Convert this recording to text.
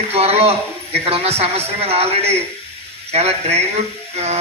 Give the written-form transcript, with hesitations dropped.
త్వరలో ఇక్కడ ఉన్న సమస్యల మీద ఆల్రెడీ చాలా డ్రైన్లు.